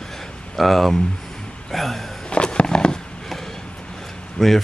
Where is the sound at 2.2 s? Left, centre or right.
Left.